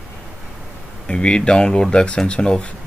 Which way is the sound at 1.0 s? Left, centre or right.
Centre.